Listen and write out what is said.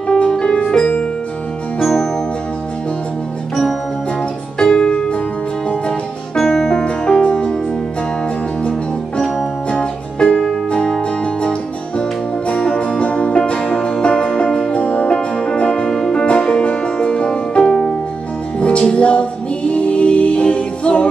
Would you love me for